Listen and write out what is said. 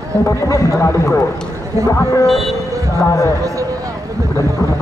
खिलाड़ी को यहाँ पे।